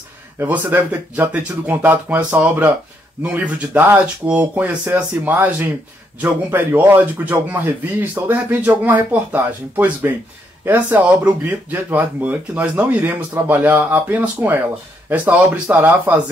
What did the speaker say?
Você deve já ter tido contato com essa obra num livro didático, ou conhecer essa imagem de algum periódico, de alguma revista, ou de repente de alguma reportagem. Pois bem, essa é a obra O Grito de Edvard Munch. Nós não iremos trabalhar apenas com ela. Esta obra estará